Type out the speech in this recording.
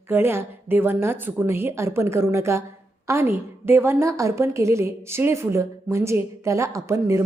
कळ्या देवांना चुकूनही अर्पण करू नका आणि देवांना अर्पण केलेले शिळे फुलं म्हणजे त्याला आपण.